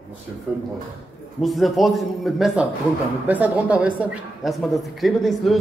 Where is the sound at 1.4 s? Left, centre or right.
Centre.